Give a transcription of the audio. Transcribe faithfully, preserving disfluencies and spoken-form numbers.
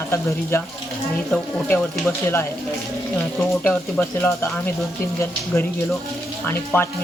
आता घरी जा, मी इथं ओट्यावरती बसलेला आहे. अं, तो ओट्यावरती बसलेला होता. आम्ही दोन तीन जण घरी गेलो आणि पाच.